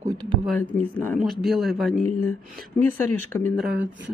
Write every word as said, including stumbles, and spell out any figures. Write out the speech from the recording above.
Какой-то бывает, не знаю. Может, белое ванильное. Мне с орешками нравится.